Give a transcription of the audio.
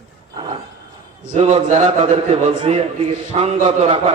যুবক যারা, তাদেরকে বলছি, সঙ্গত রাখার।